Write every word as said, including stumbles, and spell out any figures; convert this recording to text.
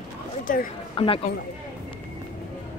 Right there. I'm not going.